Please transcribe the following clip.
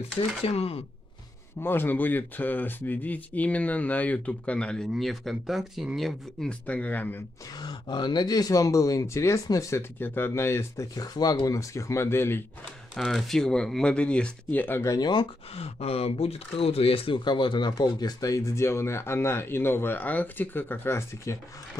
С этим можно будет следить именно на YouTube-канале, не ВКонтакте, не в Инстаграме. Надеюсь, вам было интересно. Все-таки это одна из таких флагмановских моделей фирмы «Моделист» и «Огонек». Будет круто, если у кого-то на полке стоит сделанная она и новая Арктика, как раз-таки.